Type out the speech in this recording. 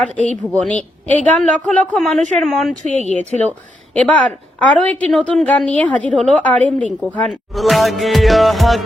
এই ভুবনে। এই গান লক্ষ লক্ষ মানুষের মন ছুঁয়ে গিয়েছিল। এবার আরও একটি নতুন গান নিয়ে হাজির হলো আর এম রিঙ্কু খান। লাগিয়া।